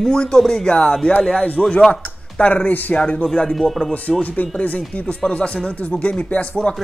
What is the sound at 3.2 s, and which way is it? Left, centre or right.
Speech, centre.